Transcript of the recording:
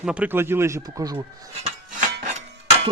На прикладі лижі покажу.